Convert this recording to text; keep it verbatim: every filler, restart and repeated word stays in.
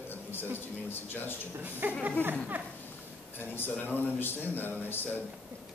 And he says, do you mean suggestion? And he said, I don't understand that. And I said,